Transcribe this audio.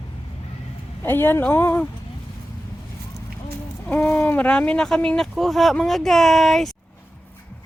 Ayan, oh. Oh, marami na kaming nakuha, mga guys.